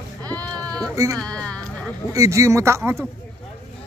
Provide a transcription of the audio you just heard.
Ĩdima ta õ tô.